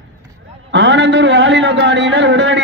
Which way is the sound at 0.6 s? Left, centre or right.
Right.